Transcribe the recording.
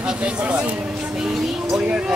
Baby.